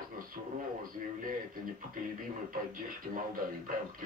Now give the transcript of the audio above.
Сурово заявляет о непоколебимой поддержке Молдавии. Прям.